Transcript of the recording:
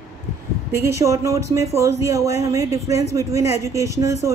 देखिए, short notes में first दिया हुआ है हमें difference between educational.